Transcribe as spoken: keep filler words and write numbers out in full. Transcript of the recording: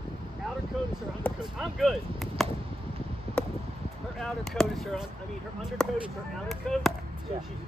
Outer coat is her undercoat. I'm good. Her outer coat is her, I mean, her undercoat is her outer coat. So Yeah. she's